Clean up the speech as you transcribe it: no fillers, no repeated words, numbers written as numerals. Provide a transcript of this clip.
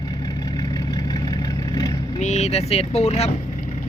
มีแต่เศษปูนครับ